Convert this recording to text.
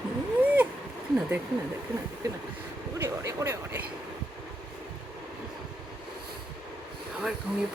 দেখো না, দেখো না, দেখো না, দেখো না, ওরে ওরে ওরে ওরে, আবার ঘুমিয়ে।